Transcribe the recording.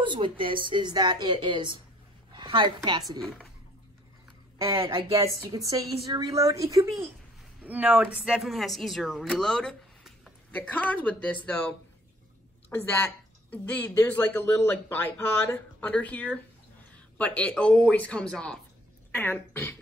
With this is that it is higher capacity, and I guess you could say easier reload. It could be, no, this definitely has easier reload. The cons with this though is that there's like a little like bipod under here, but it always comes off, and